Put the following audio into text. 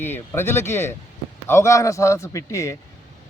ప్రజలకి అవగాహన సదస్సు పెట్టి.